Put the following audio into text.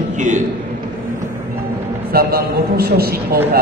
9、3番後藤翔志。